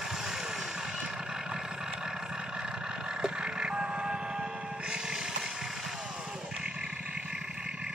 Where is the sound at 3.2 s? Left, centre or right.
Right.